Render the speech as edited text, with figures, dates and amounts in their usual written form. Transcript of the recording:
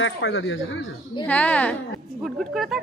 এক পায়ে দাঁড়িয়ে আছে, ঠিক আছে? হ্যাঁ, গুটগুট করে।